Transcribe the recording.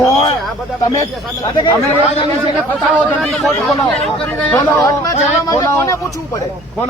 તમે અમે પતાવો જલ્દી, કોર્ટ ખોલાવો, ખોલાવો. કોર્ટમાં જવા માટે કોને પૂછવું પડે?